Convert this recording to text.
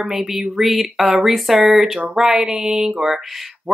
Maybe read research or writing or